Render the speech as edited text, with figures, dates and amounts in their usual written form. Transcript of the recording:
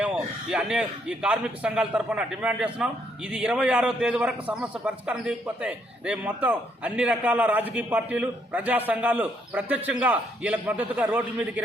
మేము ఈ కార్మిక సంఘాల తరఫున డిమాండ్ చేస్తున్నాం. ఇది 26వ తేదీ వరకు సమస్య పరిష్కారం చేయకపోతే రేపు మొత్తం అన్ని రకాల రాజకీయ పార్టీలు, ప్రజా సంఘాలు ప్రత్యక్షంగా వీళ్ళకి మద్దతుగా రోడ్ల మీదకి.